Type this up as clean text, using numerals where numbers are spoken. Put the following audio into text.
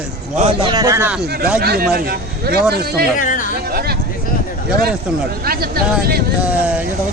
వాళ్ళ అబ్బ జాగీర్ మరి ఎవరిస్తున్నారు? ఇక్కడ.